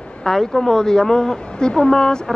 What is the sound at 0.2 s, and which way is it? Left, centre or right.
A woman's voice, centre.